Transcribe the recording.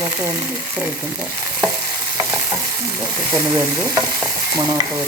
ഇതൊക്കെ ഒന്ന് മിക്സ് ആയിട്ടുണ്ട്. ഇതൊക്കെ ഒന്ന് വെന്ത് മണമൊക്കെ.